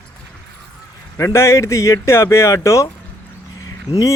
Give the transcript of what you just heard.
2008 Abe auto, new.